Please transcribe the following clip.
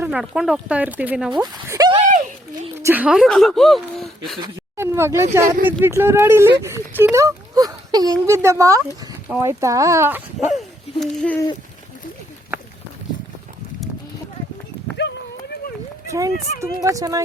ನಡ್ಕೊಂಡು ಹೋಗ್ತಾ ಇರ್ತೀವಿ ನಾವು. ಜಾರದ್ಲು ನನ್ನ ಮಗಳು, ಜಾರ್ ಬಿದ್ಬಿಟ್ಲು ನೋಡಿ ಇಲ್ಲಿ. ಚಿನ್ನು, ಹೆಂಗ್ ಬಿದ್ದಮ್ಮ? ಆಯ್ತಾ? ಫ್ರೆಂಡ್ಸ್, ತುಂಬ ಚೆನ್ನಾಗಿ.